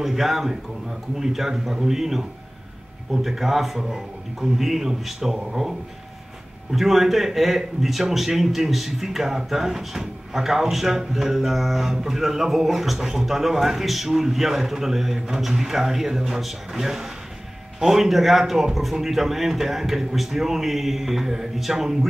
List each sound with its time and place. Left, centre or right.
0.0 s a man's voice: centre